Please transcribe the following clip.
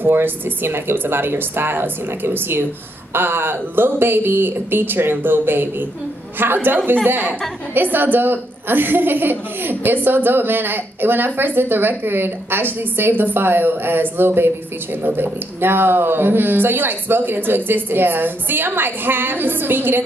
Forced. It seemed like it was a lot of your style. It seemed like it was you. Lil Baby featuring Lil Baby. How dope is that? It's so dope. It's so dope, man. When I first did the record, I actually saved the file as Lil Baby featuring Lil Baby. No. Mm-hmm. So you like spoke it into existence. Yeah. See, I'm like half speaking.